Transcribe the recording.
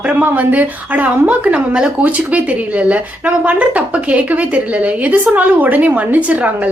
அப்புறமா வந்து அட அம்மாக்கு நம்ம மேல கோச்சுக்கவே தெரியல, நம்ம பண்ற தப்ப கேட்கவே தெரியல, எது சொன்னாலும் உடனே மன்னிச்சிடுறாங்க.